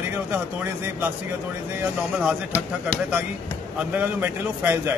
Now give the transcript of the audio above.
कारीगर होते हैं हथौड़े से, प्लास्टिक हथौड़े से या नॉर्मल हाथ से ठक ठक करते हैं ताकि अंदर का जो मेटल वो फैल जाए।